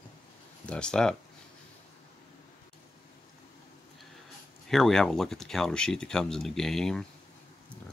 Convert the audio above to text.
That's that. Here we have a look at the counter sheet that comes in the game.